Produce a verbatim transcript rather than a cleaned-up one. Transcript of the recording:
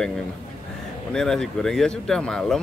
Memang. Ini nasi goreng ya sudah malam.